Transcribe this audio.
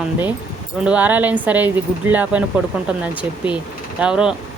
ఉంది. 2 వారాలైనా సరే ఇది గుడ్లు లేకపోయినా పడుకుంటుందని చెప్పి ఎవరో.